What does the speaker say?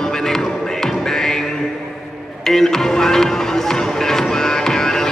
And it go bang bang. And oh, I love her so, that's why I gotta.